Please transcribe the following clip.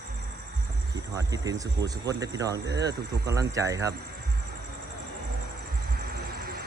คิดฮอดคิดถึงสุผู้สุคนเด้อพี่น้องเด้อ ทุกๆ กำลังใจครับ